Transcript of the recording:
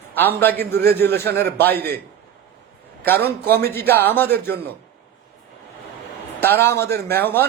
আমরা কিন্তু রেজুলেশনের বাইরে, কারণ কমিটিটা আমাদের জন্য, তারা আমাদের মেহমান।